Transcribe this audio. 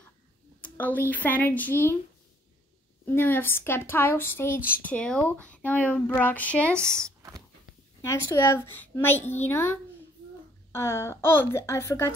A Leaf Energy. And then we have Sceptile Stage 2. Then we have Bruxish. Next we have Mightyena. Oh, I forgot.